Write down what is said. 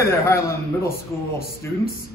Hey there, Highland Middle School students.